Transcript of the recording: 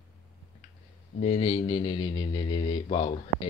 Nearly, well,